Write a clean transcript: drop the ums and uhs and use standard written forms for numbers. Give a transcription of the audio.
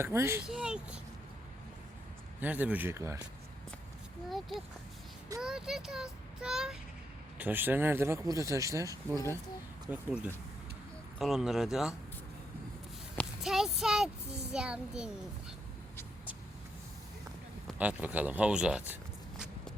Bakmış. Böcek. Nerede böcek var? Nerede? Nerede taşlar? Taşlar nerede? Bak burada taşlar. Burada. Bak burada. Al onları hadi al. Taş atacağım denize. At bakalım havuza at.